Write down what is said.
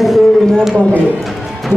Right there in that bucket.